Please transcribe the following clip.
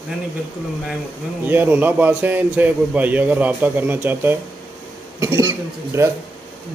नहीं, बिल्कुल मैं मुतमईन हूँ। ये हारूनाबाद से हैं, इनसे कोई भाई अगर राब्ता करना चाहता है। 0300 एड्रेस।